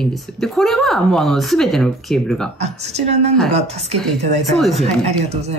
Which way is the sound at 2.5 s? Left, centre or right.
Right.